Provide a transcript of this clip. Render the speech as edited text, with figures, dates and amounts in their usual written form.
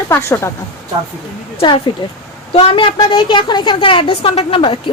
500 টাকা। 4 ফিটের। 4 ফিটের। তো আমি আপনাদেরকে এখন এখানকার address, contact number.